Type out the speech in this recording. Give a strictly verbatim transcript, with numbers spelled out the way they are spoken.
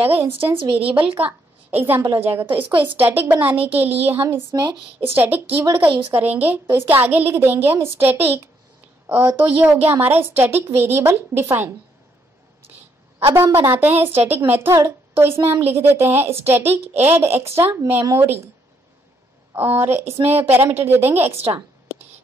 जाएगा, instance variable का example हो जाएगा। तो इसको स्टैटिक बनाने के लिए हम इसमें स्टैटिक कीवर्ड का यूज़ करेंगे। तो इसके आगे लिख देंगे हम स्टैटिक, तो ये हो गया हमारा static variable define. अब हम बनाते हैं स्टैटिक मेथड। तो इसमें हम लिख देते हैं static add extra memory और इसमें पैरामीटर दे देंगे एक्स्ट्रा।